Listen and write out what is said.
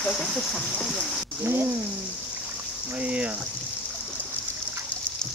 Iya.